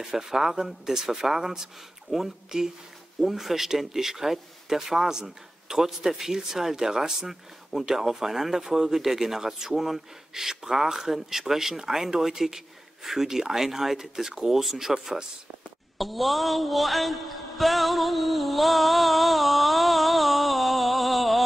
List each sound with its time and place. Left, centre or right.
0.0 s speech: centre
3.2 s speech: centre
7.2 s speech: centre
16.0 s mantra: centre